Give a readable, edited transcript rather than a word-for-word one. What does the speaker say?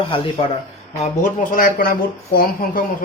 হালধি পাউডাৰ। বহুত মছলা এড কৰা নাই, বহুত কম সংখ্যক মছলা।